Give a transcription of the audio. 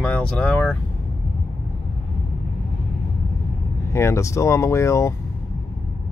Miles an hour. Hand is still on the wheel.